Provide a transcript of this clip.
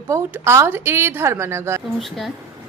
Report RA Dharmanagar. নমস্কার।